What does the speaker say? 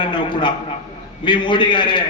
కూడా మీ మోడీ గారే.